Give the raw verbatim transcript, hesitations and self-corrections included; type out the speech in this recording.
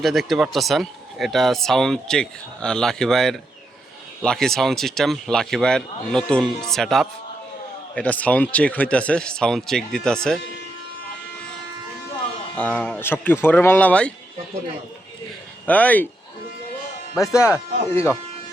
এটা দেখতে পারতেছেন, এটা sound check, lucky ভাইয়ের lucky sound system, lucky ভাইয়ের নতুন সেট আপ। এটা সাউন্ড চেক হইতাছে, সাউন্ড চেক দিতেছে। সব কি ফোরের মাল না ভাই? এই বাইস্তা, এদিকে আও।